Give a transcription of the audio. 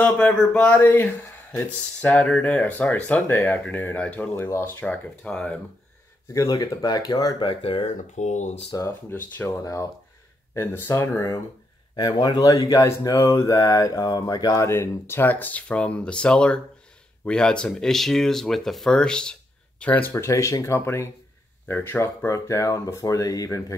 Up, everybody? It's Saturday, or sorry, Sunday afternoon. I totally lost track of time. It's a good look at the backyard back there and the pool and stuff. I'm just chilling out in the sunroom and wanted to let you guys know that I got in text from the seller. We had some issues with the first transportation company. Their truck broke down before they even picked